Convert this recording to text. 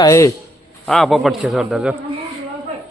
એ આ પોપટ છે જોરદાર જો.